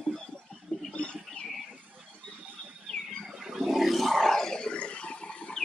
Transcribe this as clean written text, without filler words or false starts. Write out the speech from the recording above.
(no speech)